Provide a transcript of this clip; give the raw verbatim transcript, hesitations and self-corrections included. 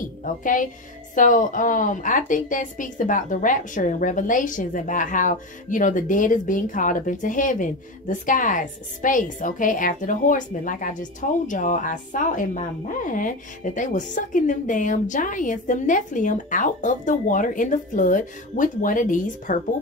Okay, so um I think that speaks about the rapture and Revelations, about how, you know, the dead is being caught up into heaven, the skies, space, okay, after the horsemen. Like I just told y'all, I saw in my mind that they were sucking them damn giants, them Nephilim, out of the water in the flood with one of these purple